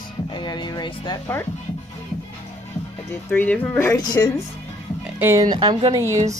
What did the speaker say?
I gotta erase that part. I did three different versions. And I'm gonna use